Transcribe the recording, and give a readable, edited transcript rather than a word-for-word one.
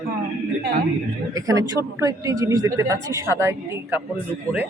এখানে ছোট্ট একটি জিনিস দেখতে পাচ্ছি সাদা একটি কাপড়ের উপরে।